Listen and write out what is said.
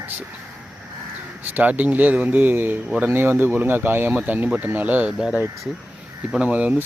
ஸ்டார்டிங்லேயே அது வந்து உடனே வந்து ஒழுங்காக காயாமல் தண்ணி பட்டனால பேட் ஆகிடுச்சு. இப்போ நம்ம அதை வந்து